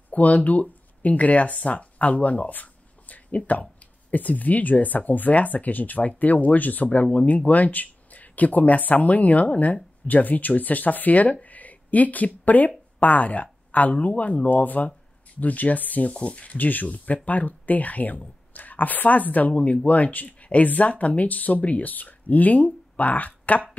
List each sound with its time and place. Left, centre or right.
0.1 s speech: left
11.4 s a sound: left
12.4 s speech: left
16.1 s speech: left
16.5 s speech: left